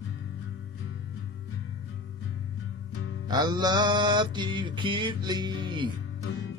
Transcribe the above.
I loved you acutely.